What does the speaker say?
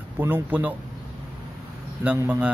Punong-puno ng mga